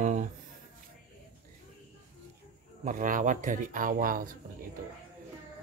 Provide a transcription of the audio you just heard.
Merawat dari awal seperti itu.